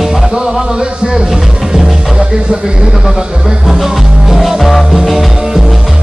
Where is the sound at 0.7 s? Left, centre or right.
Centre.